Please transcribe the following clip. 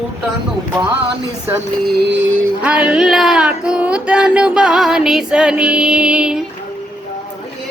తను బానిసని. అల్లాకు తను బానిసని.